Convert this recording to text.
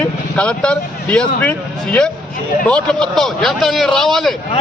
Collector, DSP, CA total మొత్తం ఎంత రావాలి.